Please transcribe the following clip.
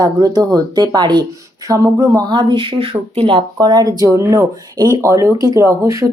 জাগ্রত হতে পারে। সমগ্র মহাবিশ্বের শক্তি লাভ করার জন্য এই অলৌকিক রহস্য।